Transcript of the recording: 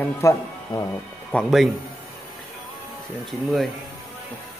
Em Thuận ở Quảng Bình, sinh năm 90.